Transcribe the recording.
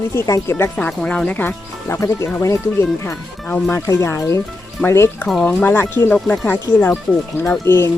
วิธีการเก็บรักษาของเรานะคะ เราก็จะเก็บเอาไว้ในตู้เย็นค่ะ เอามาขยายเมล็ดของมะระขี้นกนะคะ ที่เราปลูกของเราเอง